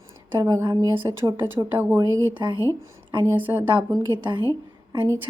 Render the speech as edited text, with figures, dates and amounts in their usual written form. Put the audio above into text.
तर बघा, मी असं छोटं छोटं गोळे घेत आहे आणि असं दाबून घेत आहे आणि.